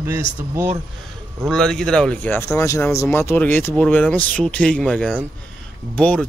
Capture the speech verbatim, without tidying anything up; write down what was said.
A B S bor, rullari gidravlika. Avtomashinamizni motoriga e'tibor beramiz, suv tegmagan. Bor.